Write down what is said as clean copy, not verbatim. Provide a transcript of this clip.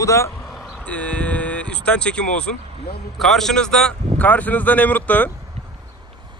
Bu da üstten çekim olsun. Karşınızda Nemrut Dağı.